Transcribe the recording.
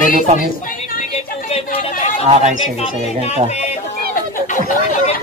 Lupang. Okay, sige, sige, ganito.